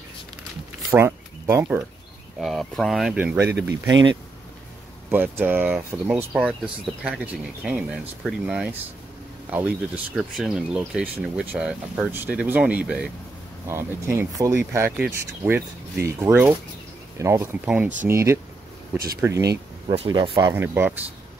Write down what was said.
Front bumper primed and ready to be painted. But for the most part, this is the packaging it came in. It's pretty nice. I'll leave the description and the location in which I purchased it. It was on eBay. It came fully packaged with the grill and all the components needed, which is pretty neat. Roughly about 500 bucks.